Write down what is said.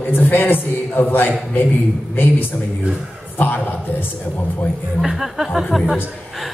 It's a fantasy of like maybe some of you thought about this at one point in our careers.